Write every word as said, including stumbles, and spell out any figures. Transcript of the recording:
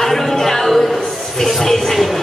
아름다운 새 세상입니다.